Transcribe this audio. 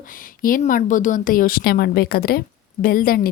ಏನು ಮಾಡ್ಬೋದು ಅಂತ ಯೋಚನೆ ಮಾಡಬೇಕಾದ್ರೆ ಬೆಲ್ಲದಣ್ಣಿತ್ತು.